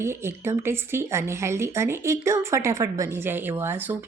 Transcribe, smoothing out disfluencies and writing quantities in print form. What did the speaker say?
એકદમ ટેસ્ટી અને હેલ્ધી અને એકદમ ફટાફટ બની જાય એવો આ સૂપ.